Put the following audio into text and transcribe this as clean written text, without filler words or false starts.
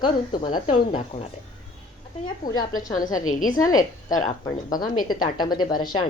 करून तुम्हाला तळून दाखवणार आहे. आता या पुऱ्या आपल्या छान अशा रेडी झाल्यात. तर आपण बघा, मी इथे ताटामध्ये बऱ्याचशा.